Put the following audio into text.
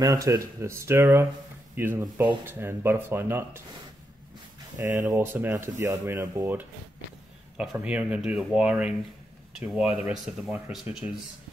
Mounted the stirrer using the bolt and butterfly nut, and I've also mounted the Arduino board. From here I'm going to do the wiring to wire the rest of the microswitches.